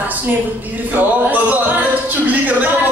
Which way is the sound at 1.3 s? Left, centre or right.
Right.